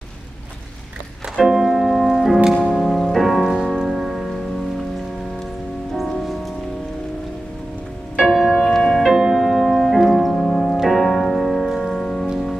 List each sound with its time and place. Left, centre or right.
1.5 s music: centre
5.9 s music: centre
8.2 s music: centre
8.5 s music: centre
9.0 s music: centre
9.4 s piano: centre